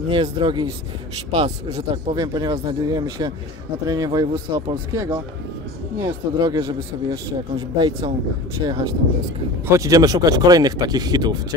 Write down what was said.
Nie jest drogi szpas, że tak powiem, ponieważ znajdujemy się na terenie województwa opolskiego. Nie jest to drogie, żeby sobie jeszcze jakąś bejcą przejechać tą deskę. Chodź, idziemy szukać kolejnych takich hitów.